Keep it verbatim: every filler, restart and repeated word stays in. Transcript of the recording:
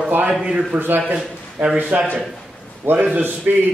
Five meters per second every second. What is the speed?